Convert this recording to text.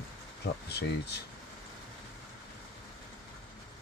Drop the seeds.